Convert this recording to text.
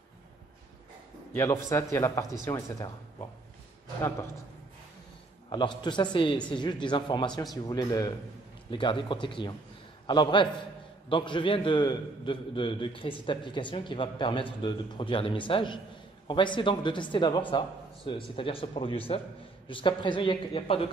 Il y a l'offset, il y a la partition, etc. Bon, peu importe. Alors tout ça, c'est juste des informations si vous voulez les garder côté client. Alors bref, donc je viens de créer cette application qui va permettre de produire les messages. On va essayer donc de tester d'abord ça, c'est-à-dire ce producer. Jusqu'à présent, il n'y a pas de